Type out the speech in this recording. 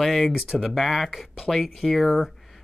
Legs to the back plate here.